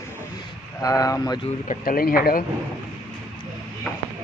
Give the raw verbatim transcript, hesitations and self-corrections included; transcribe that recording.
આ મજૂર કટ્ટા લઈને હેડ.